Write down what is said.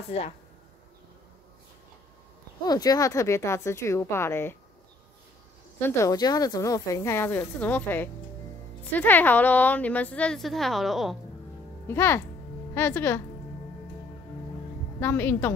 只啊！我觉得它特别大只，巨无霸嘞！真的，我觉得它的怎么那么肥？你看一下这个，这怎么那么肥？吃太好了哦，你们实在是吃太好了哦！你看，还有这个，让他们运动。